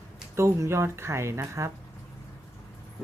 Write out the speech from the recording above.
ตุ้มยอดไข่นะครับ